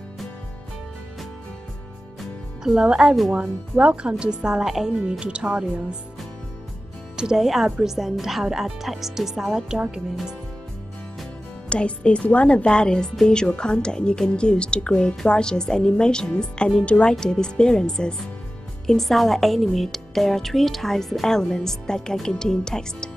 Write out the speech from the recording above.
Hello everyone, welcome to Stylight Animate Tutorials. Today I present how to add text to Stylight documents. Text is one of various visual content you can use to create gorgeous animations and interactive experiences. In Stylight Animate, there are three types of elements that can contain text.